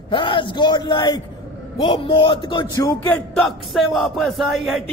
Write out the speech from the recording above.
Has got like वो मौत को छू के टक से वापस आई है।